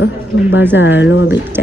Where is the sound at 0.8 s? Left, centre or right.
Left.